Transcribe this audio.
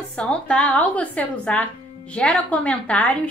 Tá? Ao você usar, gera comentários.